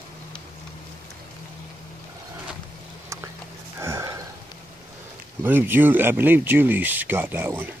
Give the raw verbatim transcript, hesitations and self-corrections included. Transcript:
I believe Julie, I believe Julie's got that one.